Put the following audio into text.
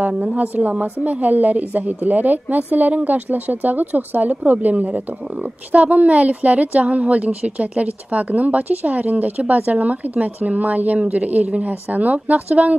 Hazırlanması mərhələləri izah edilərək müəssisələrin qarşılaşacağı çoxsaylı problemlərə toxunulub. Kitabın müəllifləri Cahan Holdinq Şirkətlər İttifaqının Bakı şəhərindəki bazarlama xidmətinin maliyyə müdiri Elvin Həsənov, Naxçıvan.